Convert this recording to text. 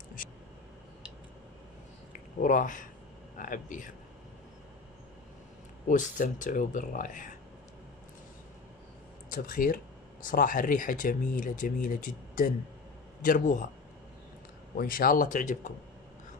وراح أعبيها، واستمتعوا بالرائحة. تبخير صراحة الريحة جميلة جميلة جدا، جربوها وإن شاء الله تعجبكم.